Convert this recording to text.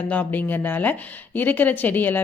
இருந்தோம் அப்படிங்கிறனால இருக்கிற செடியெல்லாம்.